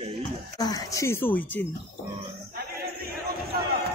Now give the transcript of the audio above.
哎，气数已尽。